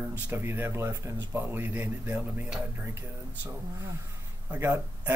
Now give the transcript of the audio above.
And stuff he'd have left in his bottle, he'd hand it down to me and I'd drink it. And so I got